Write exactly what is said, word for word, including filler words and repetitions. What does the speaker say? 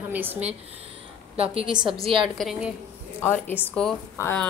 हम इसमें लौकी की सब्ज़ी ऐड करेंगे और इसको।